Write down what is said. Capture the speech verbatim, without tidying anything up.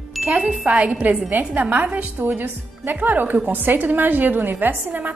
Kevin Feige, presidente da Marvel Studios, declarou que o conceito de magia do universo cinematográfico